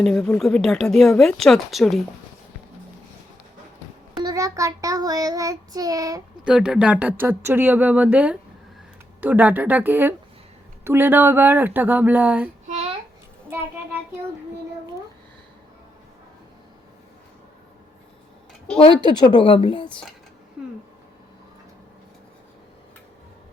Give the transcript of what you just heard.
নেবে ফুলকপির ডাঁটা দিয়ে হবে চচ্চড়ি। বন্ধুরা, কাটা হয়ে গেছে। তো এটা ডাঁটার চচ্চড়ি হবে আমাদের। তো ডাঁটাটাকে তুলে নাও এবার একটা গামলায়। হ্যাঁ, ডাঁটাটাকেও ধুয়ে নেবো। ওই তো ছোট গামলা আছে। হুম।